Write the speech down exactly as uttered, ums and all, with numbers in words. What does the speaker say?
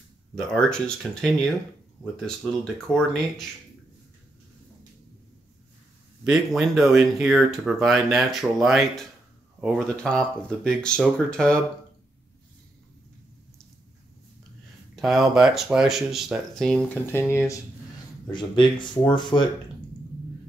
The arches continue with this little decor niche. Big window in here to provide natural light over the top of the big soaker tub. Tile backsplashes, that theme continues. There's a big four foot